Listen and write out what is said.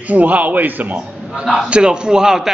负号为什么？这个负号代。